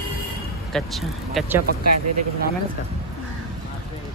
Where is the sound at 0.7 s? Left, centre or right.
Centre.